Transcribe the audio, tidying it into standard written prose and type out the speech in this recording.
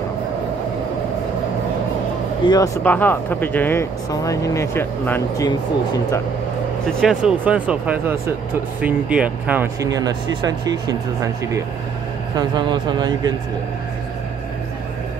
1月28号，台北捷运松山新店线南京复兴站，17点15分所拍摄的是新店开往新店的 C37型资产系列332331编组。